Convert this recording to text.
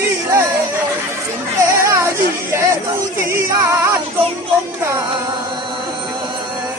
嘞，现在啊，一夜都记啊，公公啊。